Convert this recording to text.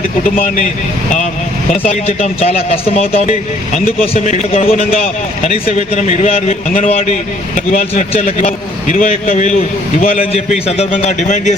కుటుంబాన్ని కొనసాగించడం చాలా కష్టమవుతా ఉంది. అందుకోసమే అనుగుణంగా కనీస వేతనం 26,000, అంగన్వాడీ ఇవ్వాల్సిన టీచర్లకు 21,000 ఇవ్వాలని చెప్పి ఈ సందర్భంగా డిమాండ్.